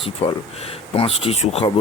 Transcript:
রাশিফল। পাঁচটি সুখবর।